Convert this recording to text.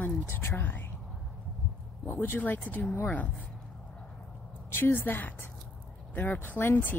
To try? What would you like to do more of? Choose that. There are plenty.